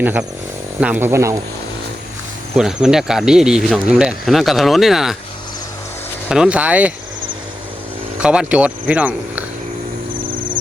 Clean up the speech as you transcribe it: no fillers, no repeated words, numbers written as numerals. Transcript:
นะครับ น้ำค่อยบ่เน่า พูดนะบรรยากาศดีดีพี่น้องยามแลงนั่นก็ถนนนี่นะ ถนนสาย เข้าบ้านโจดพี่น้อง